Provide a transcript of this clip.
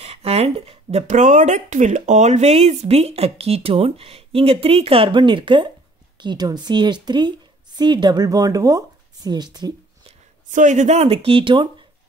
And the product will always be a ketone. இங்கே 3 carbon இருக்கு ketone, CH3 C double bond O CH3. So இதுதான் அந்த ketone.